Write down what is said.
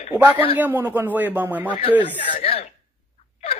Ou pa konn gen moun ou konn voye ban mwen, menteuse.